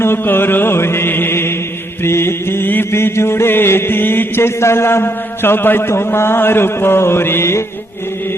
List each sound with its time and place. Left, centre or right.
0.0 s mantra: left